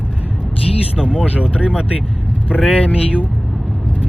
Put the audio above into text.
Дійсно може отримати премію.